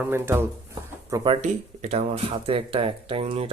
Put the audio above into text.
Governmental property. এটা আমার হাতে একটা ইউনিট।